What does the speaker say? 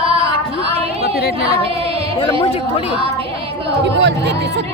Copyright नाही लागत. याला म्युझिक थोडी. ती बोलते ते.